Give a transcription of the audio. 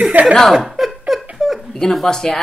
No. You're gonna bust your